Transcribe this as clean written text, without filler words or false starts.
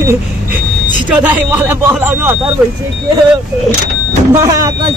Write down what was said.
छिटो दाइ, मलाई बोलाउनु हतार भइसक्यो।